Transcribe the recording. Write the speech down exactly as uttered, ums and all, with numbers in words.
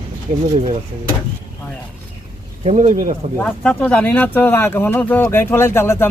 কেমনে যাইবে রাস্তা দিয়ে? কেমনে যাইবে রাস্তা দিয়ে? রাস্তা তো জানি না তো, এখনো তো গেট ফেলাই।